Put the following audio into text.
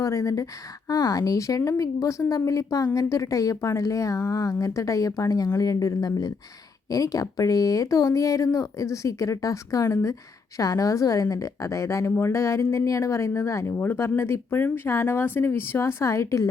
പറയുന്നുണ്ട്, ആ അനീഷേട്ടനും ബിഗ് ബോസും തമ്മിൽ ഇപ്പോൾ അങ്ങനത്തെ ഒരു ടൈപ്പാണല്ലേ, ആ അങ്ങനത്തെ ടൈപ്പാണ് ഞങ്ങൾ രണ്ടുപേരും തമ്മിൽ. എനിക്കപ്പോഴേ തോന്നിയായിരുന്നു ഇത് സീക്രട്ട് ടാസ്ക് ആണെന്ന് ഷാനവാസ് പറയുന്നുണ്ട്. അതായത് അനുമോളുടെ കാര്യം തന്നെയാണ് പറയുന്നത്. അനുമോൾ പറഞ്ഞത് ഇപ്പോഴും ഷാനവാസിന് വിശ്വാസമായിട്ടില്ല.